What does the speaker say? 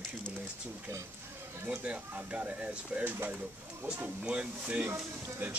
Cuban Linx 2 came. And one thing I gotta ask for everybody though, what's the one thing that